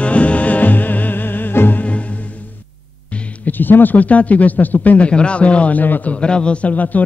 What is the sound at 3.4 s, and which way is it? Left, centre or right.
Speech, left.